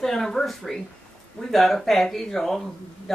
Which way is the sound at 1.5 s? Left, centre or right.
Centre.